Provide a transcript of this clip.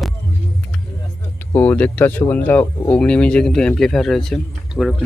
তো দেখতে পাচ্ছ বন্ধুরা, অগ্নি মিউজিক কিন্তু এমপ্লিফায়ার রয়েছে।